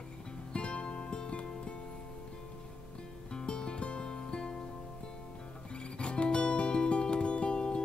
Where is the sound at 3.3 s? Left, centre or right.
Left.